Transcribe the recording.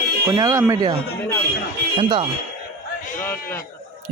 కొన్నారా అమ్మేటియా? ఎంత?